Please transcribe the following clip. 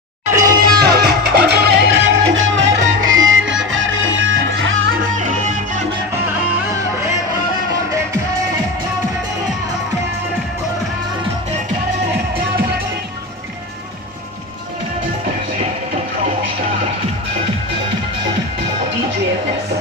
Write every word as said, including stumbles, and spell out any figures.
D J F S.